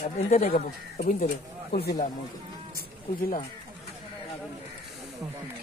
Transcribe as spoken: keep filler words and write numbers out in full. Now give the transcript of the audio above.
Inte de kabu, kabu inte de. Kul fila mungkin. Kul fila.